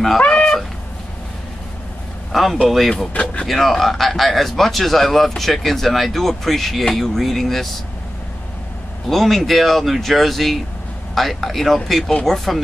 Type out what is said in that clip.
Outside. Unbelievable. You know, I as much as I love chickens, and I do appreciate you reading this, Bloomingdale, New Jersey, you know, people, we're from